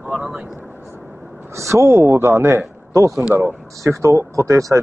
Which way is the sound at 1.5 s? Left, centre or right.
Right.